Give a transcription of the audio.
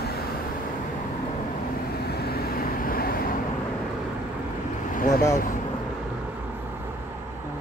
Whereabouts?